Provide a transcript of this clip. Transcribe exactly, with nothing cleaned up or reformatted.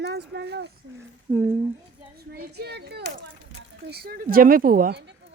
Smell వస్తుంది. ఉమ్. Smell చేయొద్దు కృష్ణుడు. జమ్మి పువ్వా?